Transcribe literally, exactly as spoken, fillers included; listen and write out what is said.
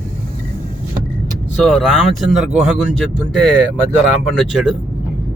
So Ramachandra గుహ గురించి చెప్తుంటే మధ్యలో రాంపండు వచ్చాడు.